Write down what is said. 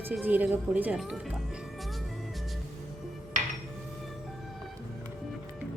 ജീരകപ്പൊടി ചേർത്ത് കൊടുക്കാം.